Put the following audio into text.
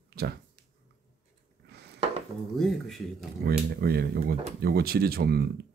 자, 의외의 것이 나오네. 의외 요거 질이 좀.